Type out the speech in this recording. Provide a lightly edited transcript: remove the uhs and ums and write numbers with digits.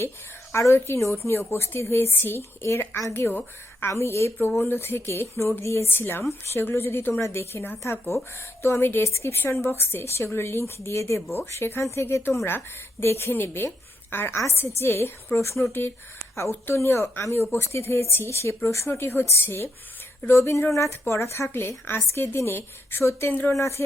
আরও একটি নোট নিয়ে উপস্থিত হয়েছি। এর আগেও আমি এই প্রবন্ধ থেকে নোট দিয়েছিলাম, সেগুলো যদি তোমরা দেখে না থাকো তো আমি ডেসক্রিপশন বক্সে সেগুলো লিংক দিয়ে দেব, সেখান থেকে তোমরা দেখে নেবে। আর আজ যে প্রশ্নটির উত্তর নিয়ে আমি উপস্থিত হয়েছি সে প্রশ্নটি হচ্ছে, রবীন্দ্রনাথ পড়া থাকলে আজকের দিনে সত্যেন্দ্রনাথের